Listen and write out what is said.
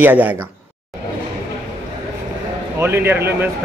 दिया जाएगा। All India railway men's.